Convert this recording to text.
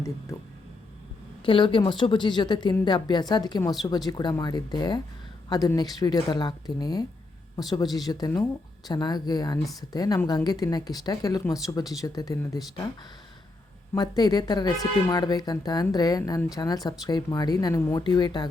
ಬಂದಿತ್ತು. ಕೆಲವ್ರಿಗೆ ಮೊಸರು ಬಜ್ಜಿ ಜೊತೆ ತಿಂದೆ ಅಭ್ಯಾಸ, ಅದಕ್ಕೆ ಮೊಸರು ಬಜ್ಜಿ ಕೂಡ ಮಾಡಿದ್ದೆ. ಅದು ನೆಕ್ಸ್ಟ್ ವೀಡಿಯೋದಲ್ಲಿ ಹಾಕ್ತೀನಿ. ಮೊಸರು ಬಜ್ಜಿ ಜೊತೆನೂ ಚೆನ್ನಾಗಿ ಅನಿಸುತ್ತೆ. ನಮ್ಗೆ ಹಂಗೆ ತಿನ್ನೋಕ್ಕಿಷ್ಟ, ಕೆಲವ್ರಿಗೆ ಮೊಸರು ಬಜ್ಜಿ ಜೊತೆ ತಿನ್ನೋದಿಷ್ಟ. ಮತ್ತು ಇದೇ ಥರ ರೆಸಿಪಿ ಮಾಡಬೇಕಂತ ಅಂದರೆ ನನ್ನ ಚಾನಲ್ ಸಬ್ಸ್ಕ್ರೈಬ್ ಮಾಡಿ, ನನಗೆ ಮೋಟಿವೇಟ್ ಆಗುತ್ತೆ.